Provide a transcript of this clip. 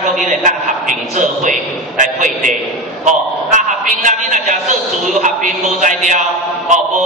托恁会当合并做伙来配地，吼，啊合并啦，你若假设自由合并无才调，吼，无。